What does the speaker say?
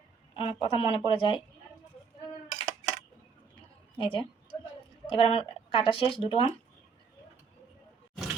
অনেক কথা মনে পড়ে যায়। এই যে এবার আমার কাটা শেষ দুটো আম।